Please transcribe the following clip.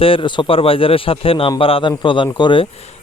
সুপারভাইজারের সাথে নাম্বার আদান প্রদান করে।